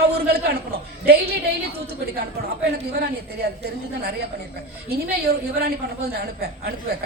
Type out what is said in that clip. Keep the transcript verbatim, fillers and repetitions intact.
ஊர்களுக்கும் அனுப்பணும். Daily daily தூத்துக்குடிக்கு அனுப்பணும். அப்ப எனக்கு யுவராணியை தெரியாது, தெரிஞ்சுதான் நிறைய பண்ணியிருப்பேன். இனிமே யுவ- யுவராணி பண்ணும்போது நான் அனுப்பேன் அனுப்புவேன்.